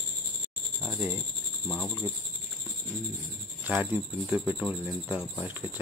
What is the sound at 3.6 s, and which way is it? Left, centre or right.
Speech, centre.